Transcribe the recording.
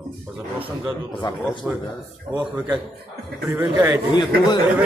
Позапрошлом году. Позапрошлом, да. Ох, вы как привыкаете. Нет, ну вы...